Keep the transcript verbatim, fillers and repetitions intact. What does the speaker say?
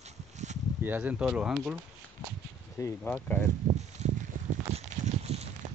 Y hacen todos los ángulos. Sí, va a caer.